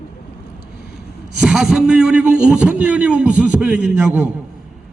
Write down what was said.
사선 의원이고 오선 의원이면 무슨 소용이 있냐고.